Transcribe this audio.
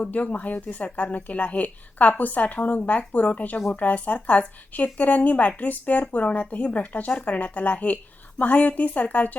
उद्योग महायुती सरकारनं केला आहे. कापूस साठवणूक बॅग पुरवठ्याच्या घोटाळ्यासारखाच शेतकऱ्यांनी बॅटरी स्पेअर पुरवण्यातही भ्रष्टाचार करण्यात आला आहे. महायुती सरकारच्या.